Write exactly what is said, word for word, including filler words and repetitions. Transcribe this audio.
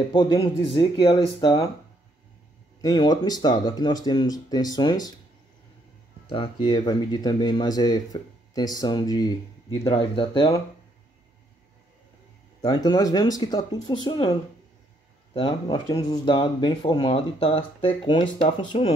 Podemos dizer que ela está em ótimo estado. Aqui nós temos tensões, tá? Aqui vai medir também, mas é tensão de, de drive da tela, tá? Então nós vemos que está tudo funcionando, tá? Nós temos os dados bem formados e tá, a Tecom está funcionando.